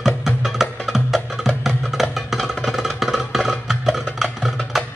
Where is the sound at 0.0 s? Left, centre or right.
Centre.